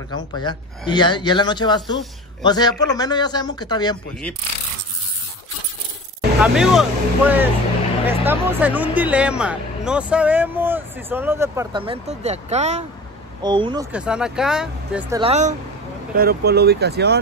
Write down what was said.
Arrancamos para allá. Y ya en la noche vas tú. O sea, ya por lo menos ya sabemos que está bien, pues. Sí. Amigos, pues estamos en un dilema. No sabemos si son los departamentos de acá o unos que están acá, de este lado. Pero por la ubicación.